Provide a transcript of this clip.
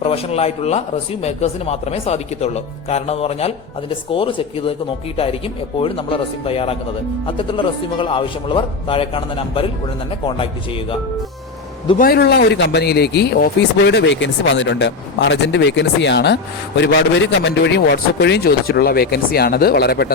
Professional ആയിട്ടുള്ള resume മേക്കേഴ്സിന് മാത്രമേ സാധിക്കത്തുള്ളൂ. കാരണം എന്ന് പറഞ്ഞാൽ അതിന്റെ സ്കോർ ചെക്ക് ചെയ്ത് നോക്കിയിട്ടായിരിക്കും എപ്പോഴും നമ്മൾ റെസ്യൂം തയ്യാറാക്കുന്നത്. അത്തരത്തിലുള്ള റെസ്യൂമുകൾ ആവശ്യമുള്ളവർ താഴെ കാണുന്ന നമ്പറിൽ ഉടൻ തന്നെ കോൺടാക്ട് ചെയ്യുക. ദുബായിലുള്ള ഒരു കമ്പനിയിലേക്ക് ഓഫീസ് ബോയുടെ വേക്കൻസി വന്നിട്ടുണ്ട്. അർജന്റ് വേക്കൻസിയാണ്. ഒരുപാട് പേര് കമന്റ് വഴിയും വാട്സപ്പ് വഴിയും ചോദിച്ചിട്ടുള്ള വേക്കൻസിയാണത്. വളരെ പെട്ടെന്ന്.